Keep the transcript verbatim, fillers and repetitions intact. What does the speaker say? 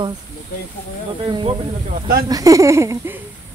No cae un poco, no cae un poco, sino que bastante.